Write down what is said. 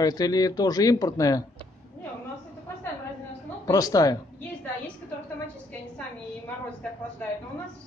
Или тоже импортная? Не, у нас это простая морозильная установка. Простая. Есть, да, есть, которые автоматические, они сами и морозят, и охлаждают. Но у нас